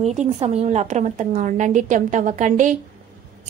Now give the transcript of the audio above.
Meeting సమయంలో అప్రమత్తంగా ఉండండి, టెంప్ట్ అవ్వకండి.